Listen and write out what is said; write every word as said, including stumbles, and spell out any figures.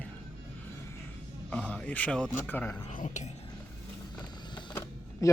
Ага, і ще одна Carrera. Окей.